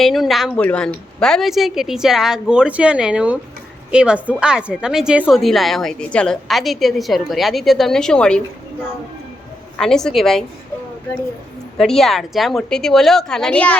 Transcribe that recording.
એનું નામ બોલવાનું, બરાબર છે? કે ટીચર, આ ગોળ છે અને એનું એ વસ્તુ આ છે. તમે જે શોધી લાયા હોય તે. ચલો, આદિત્યથી શરૂ કરીએ. આદિત્ય, તમને શું મળ્યું? આને શું કહેવાય? ઘડિયાળ. જ્યાં મોટેથી બોલો, ખાના નહીં.